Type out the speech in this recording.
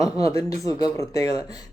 അതിന്റെ സുഖ പ്രത്യേകത.